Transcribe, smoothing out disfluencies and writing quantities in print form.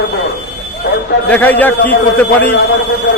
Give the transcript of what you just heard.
দেখাই যাক কি করতে পারি।